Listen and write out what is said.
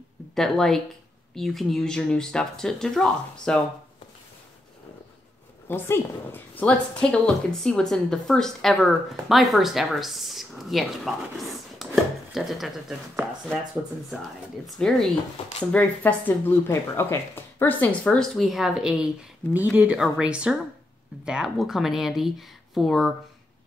That like you can use your new stuff to draw. So we'll see. So let's take a look and see what's in the my first ever Sketchbox. Da, da, da, da, da, da, da. So that's what's inside. It's some very festive blue paper. Okay, first things first, we have a kneaded eraser. That will come in handy for